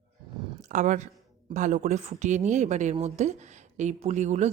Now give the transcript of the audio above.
আবার ভালো করে ফুটিয়ে নিয়ে এবার এর মধ্যে এই পুলিগুলো।